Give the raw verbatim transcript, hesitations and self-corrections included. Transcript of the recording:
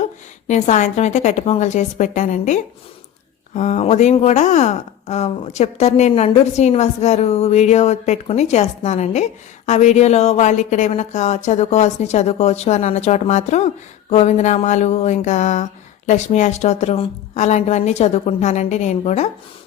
నేను సాయంత్రం అయితే కట్టె పొంగల్ చేసి పెట్టానండి. ఉదయం కూడా చెప్తారు. నేను నండూరి శ్రీనివాస్ గారు వీడియో పెట్టుకుని చేస్తున్నానండి. ఆ వీడియోలో వాళ్ళు ఇక్కడ ఏమైనా చదువుకోవాల్సినవి చదువుకోవచ్చు అని అన్న చోట మాత్రం గోవిందనామాలు, ఇంకా లక్ష్మీ అష్టోత్తరం అలాంటివన్నీ చదువుకుంటున్నానండి నేను కూడా.